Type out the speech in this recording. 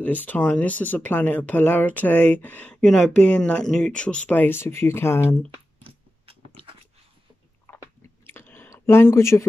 This time. This is a planet of polarity, you know, be in that neutral space if you can. Language of